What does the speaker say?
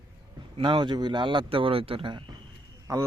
নাউজুবিল্লাহ, আল্লাহ তো বড় হইতো না। আল্লাহ।